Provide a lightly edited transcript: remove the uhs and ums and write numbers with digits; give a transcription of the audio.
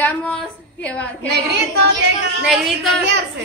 Digamos que va. Negrito, Negrito.